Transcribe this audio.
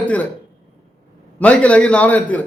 எடுத்துக்கிறேன். மைக்கேல் அகி நானும் எடுத்துக்கிறேன்.